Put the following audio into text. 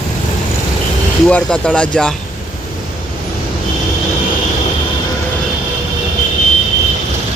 Dwarka Talaja.